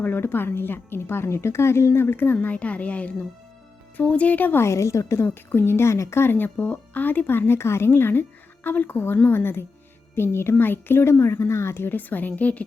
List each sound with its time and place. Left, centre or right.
0.0 s speech: left
4.6 s a child's voice: left